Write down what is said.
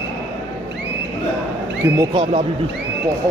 कि मुकाबला अभी भी बहुत।